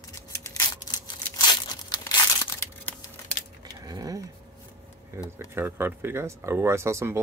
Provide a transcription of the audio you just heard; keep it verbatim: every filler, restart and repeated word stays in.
Okay. Here's the code card for you guys. Oh, I saw some